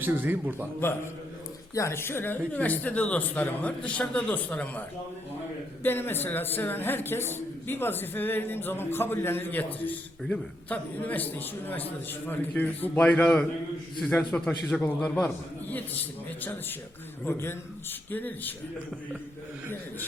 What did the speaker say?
Değil mi burada? Var. Yani şöyle üniversitede dostlarım var, dışarıda dostlarım var. Beni mesela seven herkes bir vazife verdiğim zaman kabullenir getirir. Öyle mi? Tabii üniversite işi, üniversite dışı fark etmez. Peki bu bayrağı sizden sonra taşıyacak olanlar var mı? Yetiştirmeye çalışıyor. O gönül işi. Gönül işi.